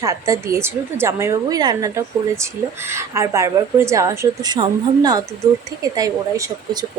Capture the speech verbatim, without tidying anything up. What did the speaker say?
স্বাদটা দিয়েছিল। তো জামাইবাবুই রান্নাটা করেছিল, আর বারবার করে যাওয়া আসা তো সম্ভব না অত দূর থেকে, তাই ওরাই সব কিছু।